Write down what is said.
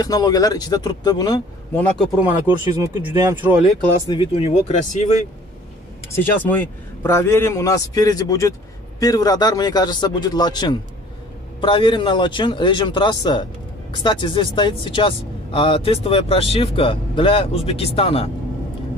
Texnologiyalar ichida turibdi buni. Monaco Pro, mana ko'rishingiz mumkin, juda ham chiroyli, классный вид у него, красивый. Сейчас мы проверим, у нас впереди будет первый радар, мне кажется, будет Лачин. Проверим на Лачин, режим трасса. Кстати, здесь стоит сейчас тестовая прошивка для Узбекистана.